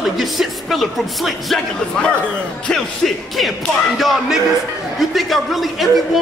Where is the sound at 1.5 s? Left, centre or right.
Centre.